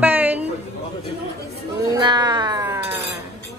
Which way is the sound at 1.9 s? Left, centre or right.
Centre.